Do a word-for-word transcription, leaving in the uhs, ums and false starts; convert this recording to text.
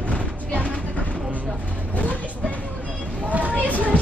És elmentek a kósra. Úristen, Júli! Úristen!